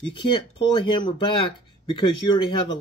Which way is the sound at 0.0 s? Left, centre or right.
Centre.